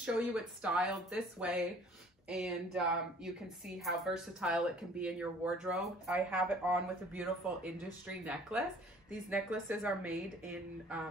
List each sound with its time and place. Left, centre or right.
0.0 s a woman's voice: centre